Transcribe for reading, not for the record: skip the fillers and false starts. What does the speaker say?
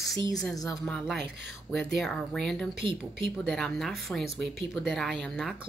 Seasons of my life where there are random people, people that I'm not friends with, people that I am not